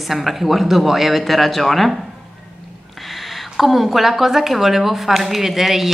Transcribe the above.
Sembra che guardo voi, avete ragione. Comunque la cosa che volevo farvi vedere.